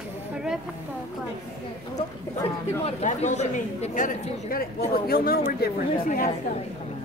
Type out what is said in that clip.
Where do I put the gloves? Got it, got it. Well, you'll know we're different.